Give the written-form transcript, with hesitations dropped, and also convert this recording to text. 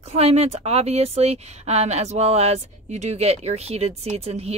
climate, obviously, as well as you do get your heated seats and heated